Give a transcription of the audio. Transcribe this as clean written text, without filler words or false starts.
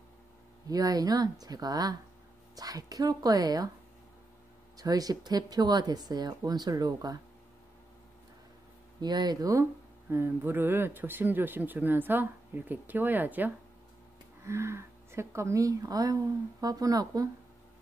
이 아이는 제가 잘 키울 거예요. 저희 집 대표가 됐어요. 온슬로우가. 이 아이도 물을 조심조심 주면서 이렇게 키워야죠. 색감이 아유 화분하고.